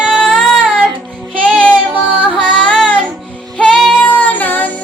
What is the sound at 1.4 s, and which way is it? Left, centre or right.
Child singing, centre.